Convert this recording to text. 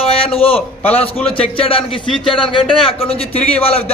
నువ్వు పలానా స్కూల్లో చెక్ చేయడానికి, సీజ్ చేయడానికి వెంటనే అక్కడ నుంచి తిరిగి ఇవాళ.